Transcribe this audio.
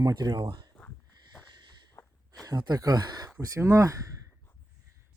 Матеріалу. А така посівна.